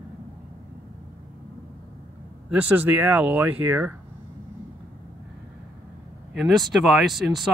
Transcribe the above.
This is the alloy here. In this device inside.